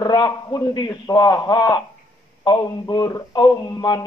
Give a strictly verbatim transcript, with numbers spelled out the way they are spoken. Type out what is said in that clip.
Rakundi Swaha Om Bur Om Mani.